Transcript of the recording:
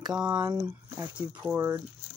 On after you poured.